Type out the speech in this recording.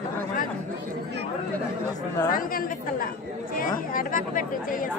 కనిపిస్తుందా? అటుపక్క పెట్టు చెయ్యి.